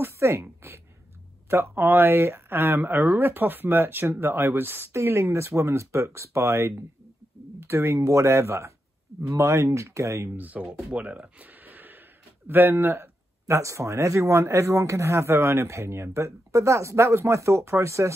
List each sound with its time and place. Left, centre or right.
0.0 s a woman's voice: right
4.9 s speech: right
9.3 s speech: right
10.3 s speech: right
10.6 s speech: centre
11.0 s a sound: right
12.4 s speech: right
13.5 s speech: right